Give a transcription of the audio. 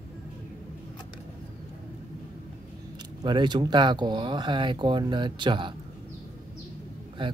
Và đây chúng ta có hai con trở. Hai.